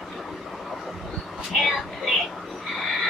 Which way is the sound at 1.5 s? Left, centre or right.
Centre.